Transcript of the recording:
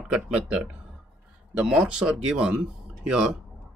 Shortcut method. The marks are given here.